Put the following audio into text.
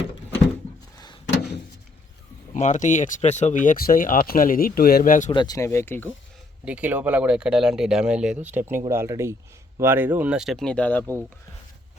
Maruti Espresso VXi optional ఇది. 2 air bags కూడా వచ్చినాయి వెహికల్కు. డిక్కీ లోపల కూడా ఎక్కడ ఎలాంటి డ్యామేజ్ లేదు. స్టెప్ని కూడా ఆల్రెడీ వాడారు. ఉన్న స్టెప్ని దాదాపు.